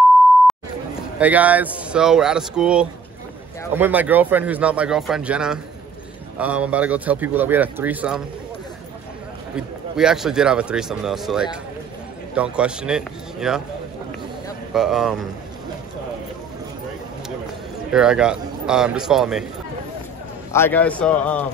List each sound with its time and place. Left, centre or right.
1.2 s speech: centre
9.6 s speech: centre
14.7 s speech: centre
17.9 s speech: centre
20.5 s speech: centre